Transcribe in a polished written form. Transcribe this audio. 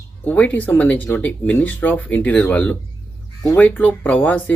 కువైట్కి సంబంధించినటువంటి minister of interior వాళ్ళు కువైట్లో ప్రవాసీ